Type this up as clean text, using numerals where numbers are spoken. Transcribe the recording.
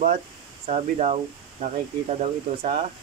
But sabi daw, nakikita daw ito sa